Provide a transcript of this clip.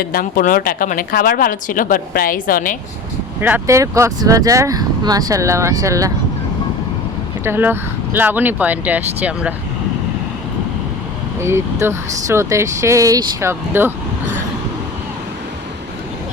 দাম 15 টাকা, মানে খাবার ভালো ছিল বাট প্রাইস অনেক। রাতের কক্সবাজার, মাশাল্লাহ মাশাল্লাহ। এটা হলো লাবণী পয়েন্টে আসছি আমরা। এই তো স্রোতের সেই শব্দ।